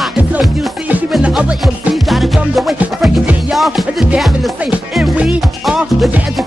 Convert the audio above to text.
And so you see, when the other MCs try to come the way of Frankie J, y'all, I just be having to say, and we are the jazzy.